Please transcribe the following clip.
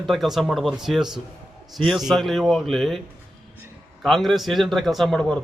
ಕೆಲಸ ಮಾಡಬಾರ್ದು. CS ಆಗಲಿ, EO ಆಗಲಿ, ಕಾಂಗ್ರೆಸ್ ಏಜೆಂಟ್ರ ಕೆಲಸ ಮಾಡಬಾರ್ದು.